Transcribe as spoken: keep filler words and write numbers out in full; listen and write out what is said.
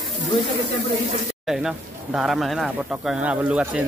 होइन धारामा होइन अब टक्क होइन अब लुगा चेन्ज।